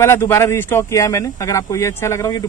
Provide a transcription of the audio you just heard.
वाला दोबारा रीस्टॉक किया है मैंने, अगर आपको ये अच्छा लग रहा हो ये।